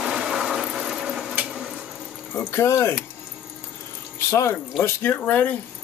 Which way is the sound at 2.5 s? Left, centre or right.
Left.